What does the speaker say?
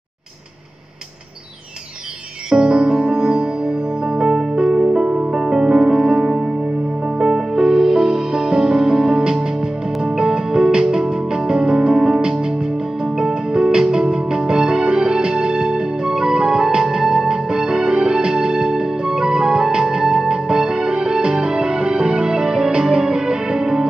(no speech)